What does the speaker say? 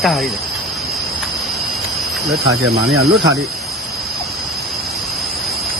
လၢထးကဲမၤန့ၣ် လၢထးဒံး.